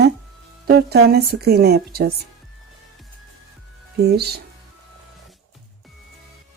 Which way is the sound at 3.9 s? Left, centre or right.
Right.